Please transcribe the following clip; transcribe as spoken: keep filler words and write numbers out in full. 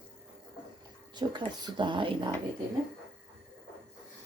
Çok az su daha ilave edelim.